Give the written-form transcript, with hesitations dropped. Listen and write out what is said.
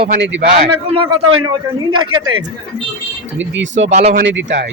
পানি দিবা। আমি কোনো কথা হই না, নিন্দা খেতে। তুমি দিছো, ভালো পানি দিতাই।